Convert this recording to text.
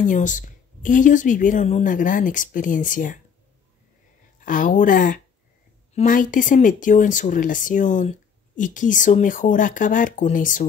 Años y ellos vivieron una gran experiencia. Ahora, Maite se metió en su relación y quiso mejor acabar con eso.